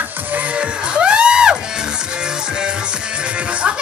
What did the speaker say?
Woo!